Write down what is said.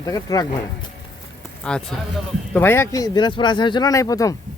টাকা ট্রাক ভাড়া। আচ্ছা, তো ভাইয়া কি দিনাজপুর আসা হয়েছিল না এই প্রথম?